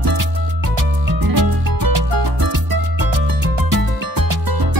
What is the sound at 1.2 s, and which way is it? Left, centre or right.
Music, right.